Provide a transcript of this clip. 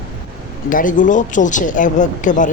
গাড়িগুলো চলছে একেবারে।